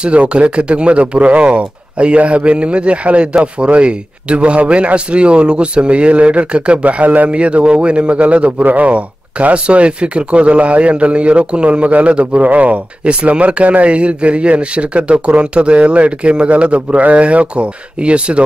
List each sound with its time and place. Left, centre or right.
0.0 s speech: right
6.8 s speech: right
7.2 s speech: right
8.9 s speech: right
12.4 s speech: right